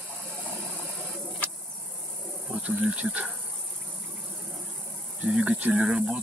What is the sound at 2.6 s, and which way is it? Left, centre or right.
Speech, right.